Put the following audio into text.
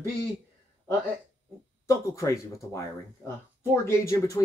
B. Don't go crazy with the wiring. 4 gauge in between.